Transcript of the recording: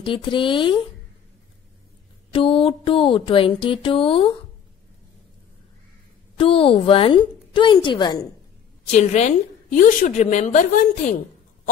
23, 2 2 22, 2 1 21. Children, you should remember one thing.